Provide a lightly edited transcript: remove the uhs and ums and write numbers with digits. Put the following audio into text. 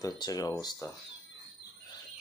হচ্ছে অবস্থা।